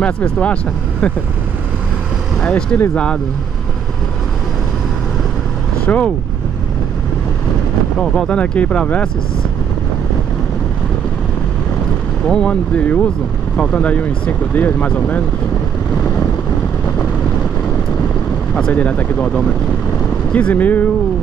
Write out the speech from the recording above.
Começa a ver se tu acha. É estilizado. Show! Bom, voltando aqui para Versys. Com um ano de uso, faltando aí uns 5 dias mais ou menos. Passei direto aqui do odômetro. 15 mil.